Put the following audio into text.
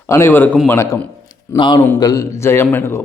அனைவருக்கும் வணக்கம். நான் உங்கள் ஜெயம்.